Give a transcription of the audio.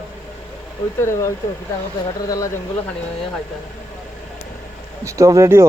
ওই তো রে, ওই তো, কিতা করতে, পেটর জ্বালা জঙ্গলো খানি বানাইয়া খাইতা। Stove ready.